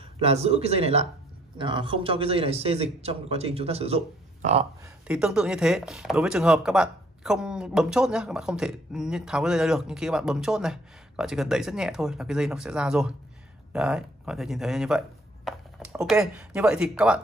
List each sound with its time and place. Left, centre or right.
0.2 s a man's voice: right
5.0 s speech: centre